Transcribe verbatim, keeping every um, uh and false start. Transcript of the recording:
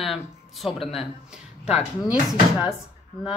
Собранная. Так, мне сейчас на